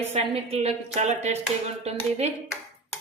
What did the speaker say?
అన్నిటిలోకి చాలా టేస్టీగా ఉంటుంది ఇది.